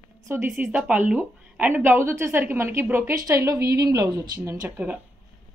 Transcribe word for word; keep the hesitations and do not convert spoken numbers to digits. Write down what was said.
So this is the pallu. And blouse వచ్చేసరికి మనకి brocade స్టైల్లో వీవింగ్ బ్లౌజ్ వచ్చిందండి చక్కగా.